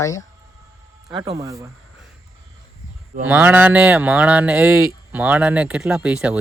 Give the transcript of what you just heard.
અહીંયા? આટો મારવા. માણાને કેટલા પૈસા?